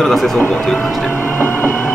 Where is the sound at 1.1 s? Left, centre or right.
Left.